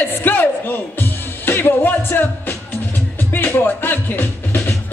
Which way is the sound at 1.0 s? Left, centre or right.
Left.